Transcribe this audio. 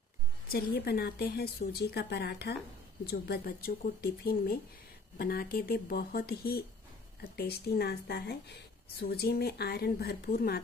चलिए बनाते हैं सूजी का पराठा, जो बच्चों को टिफिन में बना के दे। बहुत ही टेस्टी नाश्ता है। सूजी में आयरन भरपूर मात्रा।